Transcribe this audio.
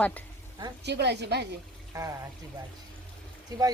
चिगळाची भाजी. हा, ती भाजी.